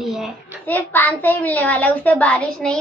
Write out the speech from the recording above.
है। सिर्फ 500 ही मिलने वाला है, उससे बारिश नहीं।